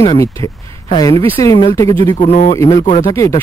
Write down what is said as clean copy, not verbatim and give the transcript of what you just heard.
না মিথ্যে। হ্যাঁ, এনভিসির ইমেল থেকে যদি কোনো ইমেল করে থাকে এটা।